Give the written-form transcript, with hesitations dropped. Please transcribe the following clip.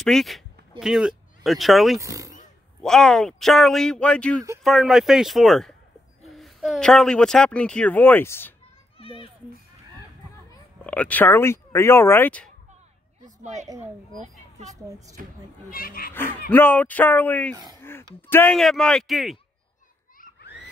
Speak? Yes. Can you, Charlie? Oh, Charlie, why'd you fart in my face for? Charlie, what's happening to your voice? Nothing. Charlie, are you all right? Just my inner wolf just wants to hunt you down. No, Charlie! Dang it, Mikey!